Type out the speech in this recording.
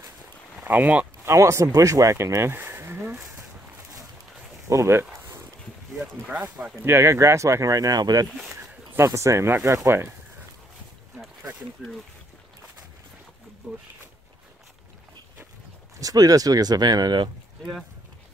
I want some bushwhacking, man. A little bit. You got some grass whacking. Yeah, I got grass whacking right now, but that's not the same. Not quite. Not trekking through the bush. This really does feel like a savanna, though. Yeah.